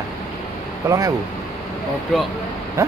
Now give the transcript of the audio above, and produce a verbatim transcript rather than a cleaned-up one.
Telung ewu. Kodok. Hah?